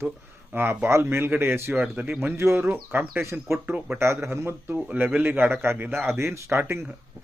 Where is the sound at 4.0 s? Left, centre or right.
Right.